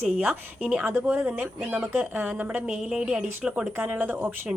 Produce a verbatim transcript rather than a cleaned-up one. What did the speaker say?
ചെയ്യുക. ഇനി അതുപോലെ തന്നെ നമുക്ക് നമ്മുടെ mail I D additional കൊടുക്കാനുള്ളത് ഓപ്ഷൻ.